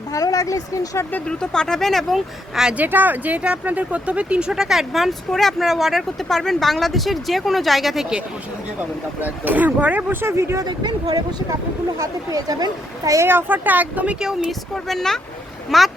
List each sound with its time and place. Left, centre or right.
0.1 s speech: left
1.3 s speech: centre
2.7 s speech: right; by 8.0 s centre
8.8 s speech: right
10.6 s speech: right
13.2 s speech: right
14.8 s speech: centre